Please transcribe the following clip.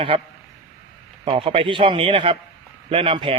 นะครับ ต่อเข้าไปที่ช่องนี้นะครับ และนำแผง